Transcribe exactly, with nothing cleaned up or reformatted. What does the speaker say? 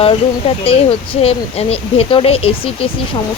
রুমটাতে হচ্ছে মানে ভেতরে এসি টেসি সমস্ত।